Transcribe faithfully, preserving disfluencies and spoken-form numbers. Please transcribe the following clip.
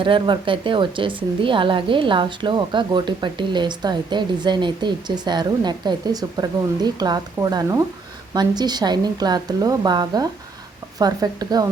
Mirror work అయితే వచ్చేసింది. అలాగే లాస్ట్లో ఒక గోటి పట్టి లేస్తో అయితే డిజైన్ అయితే ఇచ్చేసారు. నెక్ అయితే సూపర్గా ఉంది. క్లాత్ కూడాను మంచి షైనింగ్ క్లాత్లో బాగా పర్ఫెక్ట్గా.